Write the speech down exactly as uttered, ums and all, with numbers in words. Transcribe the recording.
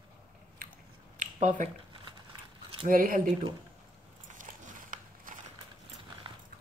Perfect. Very healthy too.